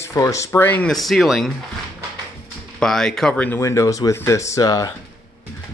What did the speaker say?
For spraying the ceiling by covering the windows with this.